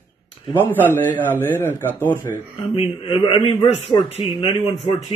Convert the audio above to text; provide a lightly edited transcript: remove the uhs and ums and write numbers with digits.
Y vamos a leer el 14. I mean verse 14, 91:14.